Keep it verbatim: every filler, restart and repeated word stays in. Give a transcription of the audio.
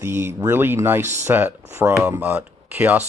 The really nice set from uh, Chaos.